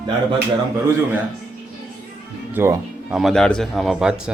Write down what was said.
દાળ ભાત ગરમ કરું છું મેં. જો, આમાં દાળ છે, આમાં ભાત છે.